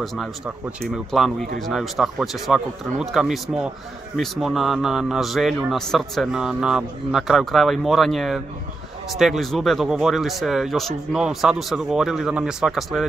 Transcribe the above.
Znaju šta hoće, imaju plan u igri, znaju šta hoće svakog trenutka. Mi smo na želju, na srce, na kraju krajeva i moranje stegli zube, dogovorili se, još u Novom Sadu se dogovorili da nam je svaka sledeća.